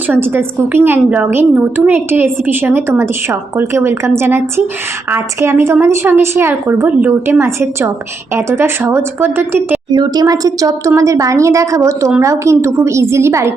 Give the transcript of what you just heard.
সঞ্চিতা's cooking and ব্লগের নতুন একটি রেসিপির সঙ্গে তোমাদের সকলকে welcome জানাচ্ছি। আজকে আমি তোমাদের সঙ্গে শেয়ার করব লোটে মাছের চপ। এতটা সহজ পদ্ধতিতে লোটে মাছের চপ তোমাদের বানিয়ে দেখাবো, তোমরাও কিন্তু খুব ইজিলি বাড়িতে।